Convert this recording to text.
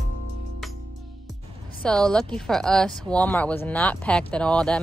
So lucky for us, Walmart was not packed at all. That